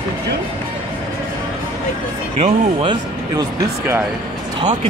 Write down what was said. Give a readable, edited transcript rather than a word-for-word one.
You know who it was? It was this guy talking.